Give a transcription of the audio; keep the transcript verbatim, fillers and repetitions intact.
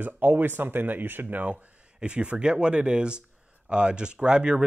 Is always something that you should know. If you forget what it is, uh, just grab your